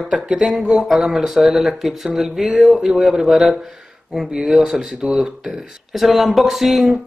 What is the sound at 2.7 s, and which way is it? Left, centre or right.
Speech, centre.